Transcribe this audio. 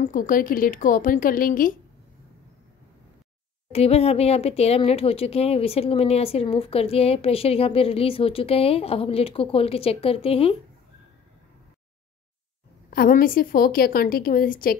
Cooker की lid को open कर लेंगे। तकरीबन हमें यहाँ पे 13 मिनट हो चुके हैं। विसल को मैंने यहाँ से रिमूव कर दिया है। प्रेशर यहाँ पे रिलीज़ हो चुका है। अब हम लिड को खोल के चेक करते हैं। अब हम इसे फोक या कांटे की मदद से चेक।